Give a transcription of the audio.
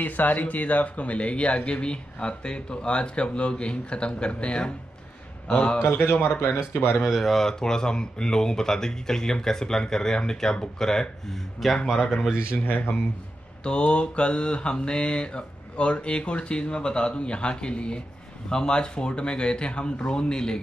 सारी चीज़ आपको मिलेगी आगे भी आते। तो आज का व्लॉग यहीं ख़त्म करते हैं हम। और कल का जो हमारा प्लान है उसके बारे में थोड़ा सा हम इन लोगों को बता दें कि कल के लिए हम कैसे प्लान कर रहे हैं, हमने क्या बुक करा है, क्या हमारा कन्वर्सेशन है। हम तो कल हमने, और एक और चीज़ मैं बता दूं यहाँ के लिए, हम आज फोर्ट में गए थे, हम ड्रोन नहीं ले।